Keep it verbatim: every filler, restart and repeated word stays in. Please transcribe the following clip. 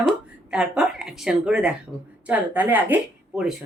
তারপর অ্যাকশন করে দেখাবো। চলো তাহলে আগে পড়ে শোনাই।